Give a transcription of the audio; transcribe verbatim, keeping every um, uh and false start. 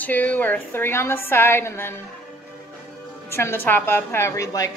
Two or three on the side, and then trim the top up however you'd like.